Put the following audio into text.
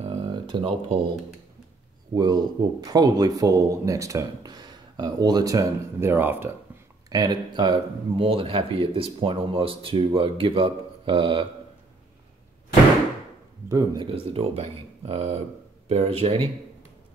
Ternopol will probably fall next turn, or the turn thereafter. And more than happy at this point almost to give up. Boom, there goes the door banging. Berezhany.